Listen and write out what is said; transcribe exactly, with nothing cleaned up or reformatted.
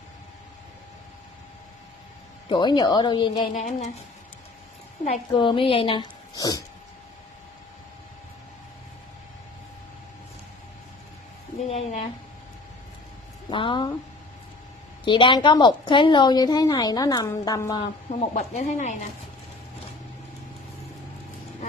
Chuỗi nhựa đồ gì vậy nè em nè. Cái này cườm như vậy nè. Như vậy nè. Đó. Chị đang có một cái lô như thế này, nó nằm tầm một bịch như thế này nè.